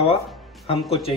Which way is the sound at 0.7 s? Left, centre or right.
Centre.